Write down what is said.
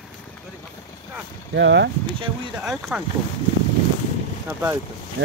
Ja, hè? Weet jij hoe je de uitgang komt? Naar buiten.